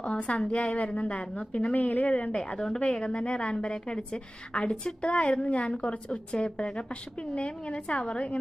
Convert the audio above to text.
സന്ധ്യയായി വരുന്നുണ്ടായിരുന്നു. പിന്നെ മേല് കഴുകണ്ടേ, അതുകൊണ്ട് വേഗം തന്നെ ഇറാൻപരയൊക്കെ അടിച്ചിട്ടതായിരുന്നു ഞാൻ കുറച്ച് ഉച്ചയായപ്പോഴൊക്കെ. പക്ഷെ പിന്നെയും ഇങ്ങനെ ചവറ് ഇങ്ങനെ